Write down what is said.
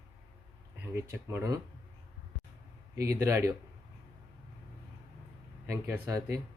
ಹೆಂಗೆ ಚೆಕ್ ಮಾಡೋಣ. ಈಗ ಇದ್ರ ಆಡಿಯೋ ಹೆಂಗೆ ಕೇಳ್ಸತಿ?